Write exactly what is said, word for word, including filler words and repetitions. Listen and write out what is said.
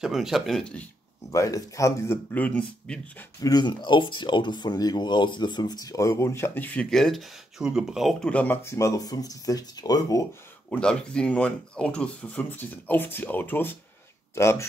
Ich habe ich hab mir nicht, ich, weil es kamen diese blöden Speed, blöden Aufziehautos von Lego raus, diese fünfzig Euro. Und ich habe nicht viel Geld. Ich hole gebraucht oder maximal so fünfzig, sechzig Euro. Und da habe ich gesehen, die neuen Autos für fünfzig sind Aufziehautos. Da habe ich